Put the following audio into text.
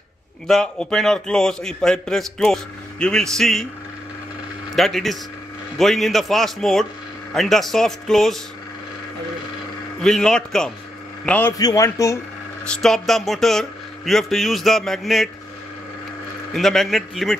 The open or close. If I press close, you will see that it is going in the fast mode and the soft close will not come. Now if you want to stop the motor, you have to use the magnet. In the magnet limit.